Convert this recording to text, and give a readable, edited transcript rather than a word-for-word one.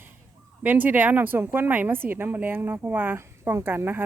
เบนสิได้เอาน้ำส้มควันใหม่มาสีดน้ำแมลงเนาะเพราะว่าป้องกันนะคะ